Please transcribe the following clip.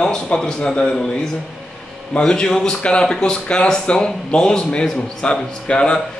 Não sou patrocinador da Aerolaser, mas eu divulgo os caras porque os caras são bons mesmo, sabe? Os caras.